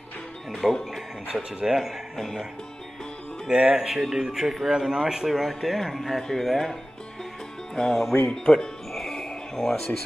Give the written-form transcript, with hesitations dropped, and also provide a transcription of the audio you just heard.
and the boat and such as that. And that should do the trick rather nicely right there. I'm happy with that. We put, oh, I see.